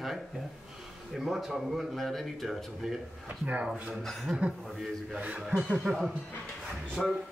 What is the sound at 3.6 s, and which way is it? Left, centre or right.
Speech, centre.